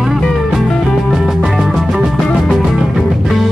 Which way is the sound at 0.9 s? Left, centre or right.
Centre.